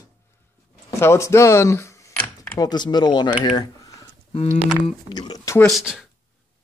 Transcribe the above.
That's how it's done. How about this middle one right here? Give it a twist.